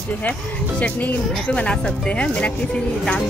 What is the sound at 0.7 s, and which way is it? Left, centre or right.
Speech, centre.